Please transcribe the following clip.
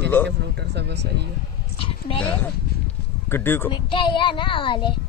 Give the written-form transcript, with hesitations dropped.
فروٹر سگوں صحیح اے۔ کڈی مٹھا ہی آ نا والے۔